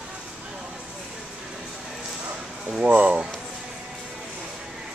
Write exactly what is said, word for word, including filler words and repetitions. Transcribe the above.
Whoa.